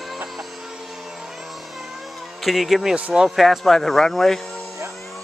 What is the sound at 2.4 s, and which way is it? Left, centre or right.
Speech, centre.